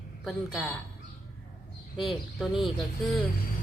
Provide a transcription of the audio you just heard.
เพิ่นกะ เลขตัวนี้ก็คือ